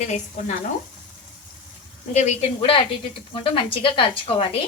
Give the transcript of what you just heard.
వేసుకున్నాను. ఇంకా వీటిని కూడా అటు ఇటు తిప్పుకుంటూ మంచిగా కాల్చుకోవాలి.